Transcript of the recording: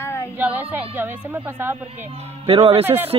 Yo a veces me pasaba porque... Pero a veces.